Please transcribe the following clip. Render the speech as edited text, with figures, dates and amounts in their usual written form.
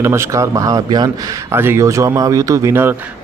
નમસ્કાર મહાઅભિયાન આજે યોજવામાં આવ્યું હતું. વિનર.